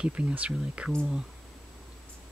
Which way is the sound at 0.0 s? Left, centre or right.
Centre.